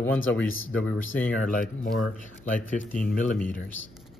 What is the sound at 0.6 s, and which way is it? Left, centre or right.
Speech, left.